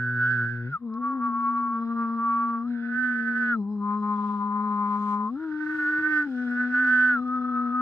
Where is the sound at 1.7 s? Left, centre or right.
Left.